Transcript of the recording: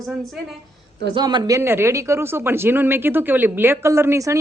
છે ને, તો જો અમારી બેનને રેડી કરું છું, પણ જીનુને મેં કીધું કે ઓલી બ્લેક કલરની સણી.